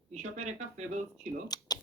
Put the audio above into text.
ইসপের একটা ফেবলস ছিল।